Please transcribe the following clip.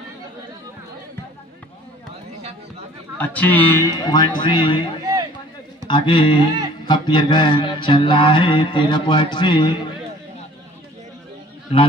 अच्छे पॉइंट से आगे कंपियरगंज चल रहा है 13 पॉइंट से। लाल।